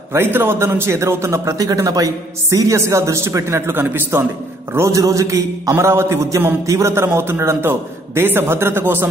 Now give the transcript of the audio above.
రైతుల వద్ద నుంచి ఎదురవుతున్న ప్రతిఘటనపై సీరియస్ గా దృష్టి పెట్టినట్లు కనిపిస్తోంది. రోజు రోజుకి అమరావతి ఉద్యమం తీవ్రతరమవుతుండటంతో దేశ భద్రత కోసం